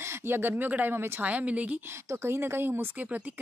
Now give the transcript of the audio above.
या गर्मियों के टाइम हमें छाया मिलेगी, तो कहीं ना कहीं हम उसके प्रति।